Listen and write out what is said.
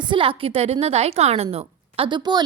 മനസ്സിലാക്കി തരുന്നതായി കാണുന്നു. അതുപോലെ.